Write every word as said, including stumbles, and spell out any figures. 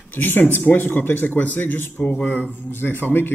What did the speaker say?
Juste un petit point sur le complexe aquatique, juste pour euh, vous informer que